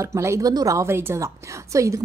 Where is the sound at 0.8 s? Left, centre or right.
Right.